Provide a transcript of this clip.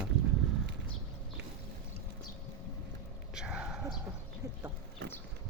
자. 했다.